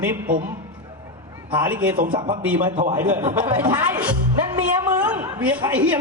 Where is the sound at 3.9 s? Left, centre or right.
Centre.